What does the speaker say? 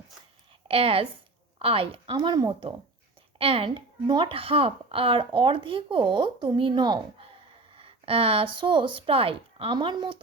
As I, আমার মতো, and not half, আর অর্ধেকও তুমি নও, সো স্প্রাই, আমার মতো।